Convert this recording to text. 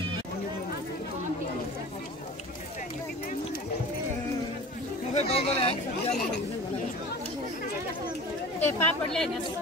ए पापड।